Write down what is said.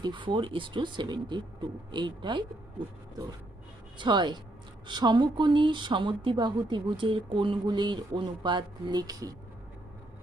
4:72, এইটাই উত্তর। 6, সমকোণী সমদ্বিবাহু ত্রিভুজের কোণগুলির অনুপাত লিখি।